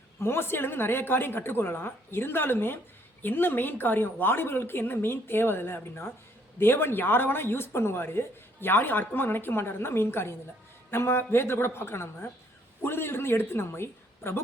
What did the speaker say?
மோசேலேருந்து நிறைய காரியம் கற்றுக்கொள்ளலாம். இருந்தாலுமே என்ன மெயின் காரியம், வாலிபர்களுக்கு என்ன மெயின் தேவை அதில் அப்படின்னா, தேவன் யாரை வேணால் யூஸ் பண்ணுவார், யாரையும் அற்பமாக நினைக்க மாட்டாருன்னு தான் மெயின் காரியம். இதில் நம்ம வேதத்தில் கூட பார்க்கலாம். நம்ம புழுதியிலிருந்து எடுத்து நம்மை பிரபு.